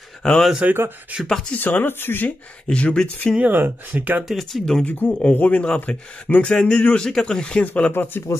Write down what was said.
Alors, vous savez quoi? Je suis parti sur un autre sujet et j'ai oublié de finir les caractéristiques, donc du coup, on reviendra après. Donc c'est un Helio G95 pour la partie.